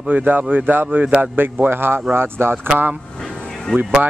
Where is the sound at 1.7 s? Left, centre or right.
Right.